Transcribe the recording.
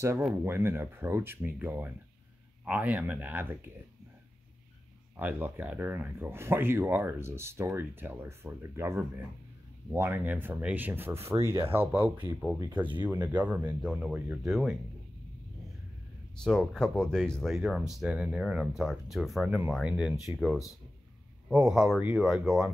Several women approached me going, I am an advocate. I look at her and I go, what you are is a storyteller for the government, wanting information for free to help out people because you and the government don't know what you're doing. So a couple of days later, I'm standing there and I'm talking to a friend of mine, and she goes, oh, how are you? I go, I'm